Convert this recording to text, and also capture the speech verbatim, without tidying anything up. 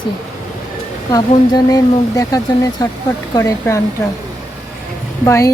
আপনজনের মুখ দেখার জন্য ছটফট করে প্রাণটা। বাহির।